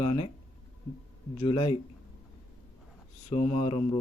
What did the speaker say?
July సోమవారం.